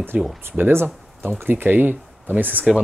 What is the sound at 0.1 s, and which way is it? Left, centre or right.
Speech, right.